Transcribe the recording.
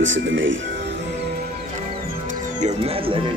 Listen to me. You're meddling in